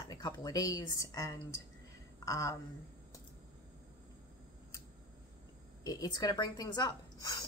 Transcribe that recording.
In a couple of days, and it's going to bring things up.